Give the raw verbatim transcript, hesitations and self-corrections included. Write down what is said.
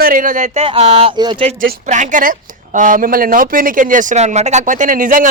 ఈరోజు అయితే ఆ, ఇది వచ్చేసి జస్ట్ ప్రాంకరే, మిమ్మల్ని నవ్వుపీనికి ఏం చేస్తున్నాను అనమాట. కాకపోతే నేను నిజంగా.